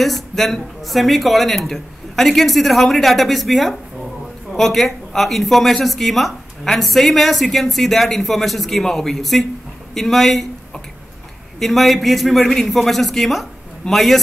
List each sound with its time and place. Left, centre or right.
0.0 s speech: centre